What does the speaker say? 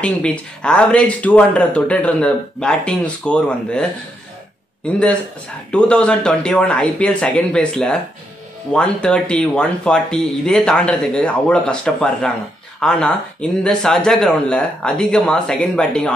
Batting pitch average 200 தொட்டுட்டு இருந்த batting score வந்து இந்த 2021 IPL second பேஸில் 130, 140 இதே தாண்டறதுக்கு அவ்வளோ கஷ்டப்படுறாங்க. ஆனால் இந்த ஷார்ஜா கிரவுண்டில் அதிகமாக செகண்ட் பேட்டிங்.